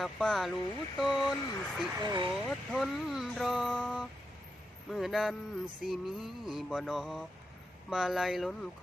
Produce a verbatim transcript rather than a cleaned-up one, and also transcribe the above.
ฟ้าหลูต้นสิอดทนรอ มื้อนั้นสิมีบ่นอ มาลัยล้น.